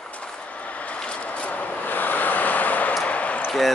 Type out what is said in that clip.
Again,